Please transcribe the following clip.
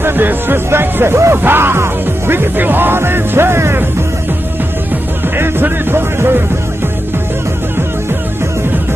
The disrespect. We get you all in check. Into this party.